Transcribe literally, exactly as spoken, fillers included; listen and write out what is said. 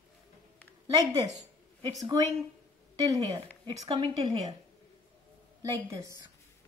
Like this. It's going till here. It's coming till here. Like this.